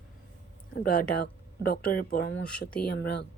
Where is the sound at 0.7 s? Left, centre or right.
Left.